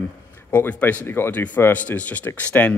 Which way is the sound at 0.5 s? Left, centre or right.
Left.